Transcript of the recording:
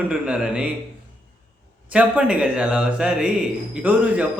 అనుకుంటున్నారని చెప్పండి గజాల ఒకసారి. ఎవరు చెప్ప.